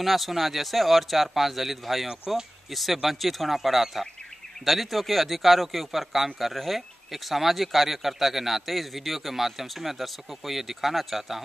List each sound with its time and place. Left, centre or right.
0.0 s speech: centre
2.0 s speech: centre
2.7 s speech: centre